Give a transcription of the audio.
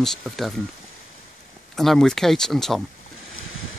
Of Devon. And I'm with Kate and Tom.